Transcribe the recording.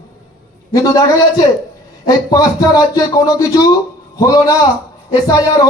কিন্তু দেখা গেছে এই 5টা রাজ্যে কোনো কিছু হলো না, এসআইআর।